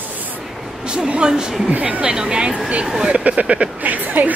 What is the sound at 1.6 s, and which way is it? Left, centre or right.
Speech, right.